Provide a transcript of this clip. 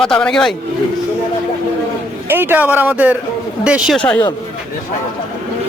কথা হবে নাকি ভাই? এইটা আবার আমাদের দেশীয় শাহিওয়াল।